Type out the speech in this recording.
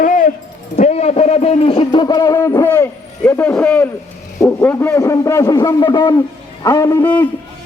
যেই অপরাধে নিষিদ্ধ করা হয়েছে এদেশের উগ্র সন্ত্রাসী সংগঠন আওয়ামী লীগ।